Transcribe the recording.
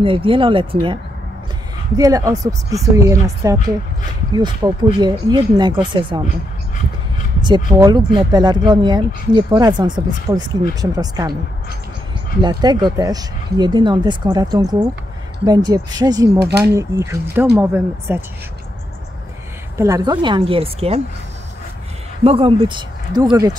Wieloletnie. Wiele osób spisuje je na straty już po upływie jednego sezonu. Ciepłolubne pelargonie nie poradzą sobie z polskimi przymrozkami. Dlatego też jedyną deską ratunku będzie przezimowanie ich w domowym zaciszu. Pelargonie angielskie mogą być długowieczne.